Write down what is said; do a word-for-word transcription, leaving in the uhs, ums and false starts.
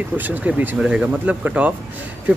Questions के बीच में रहेगा, मतलब कट ऑफ।